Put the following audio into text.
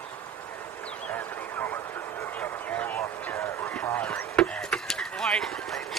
Anthony Thomas and Southern Warlock retiring at Wait.